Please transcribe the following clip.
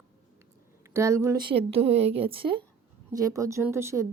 ডালগুলো সেদ্ধ হয়ে গেছে। যে পর্যন্ত সেদ্ধ।